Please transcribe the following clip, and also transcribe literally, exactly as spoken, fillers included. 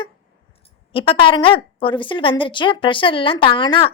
இப்போ பாருங்கள், ஒரு விசில் வந்துருச்சு. ப்ரெஷர்லாம் தானாக.